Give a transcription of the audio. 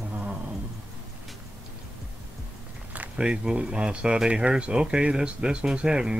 Facebook, Sade Hurst. Okay, that's what's happening.